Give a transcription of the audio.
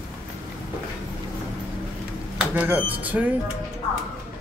We're going to go up to 2.